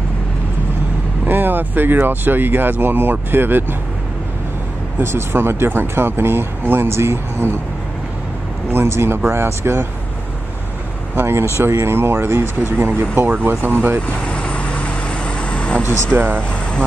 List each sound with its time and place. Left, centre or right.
1.2 s speech: right
5.0 s speech: right
8.7 s speech: right
11.1 s speech: right
14.2 s vehicle: left
16.1 s speech: right